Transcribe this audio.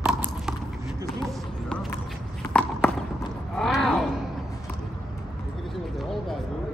Wow. You're finishing with the old guy, dude.